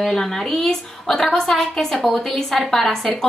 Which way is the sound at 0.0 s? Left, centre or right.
Centre.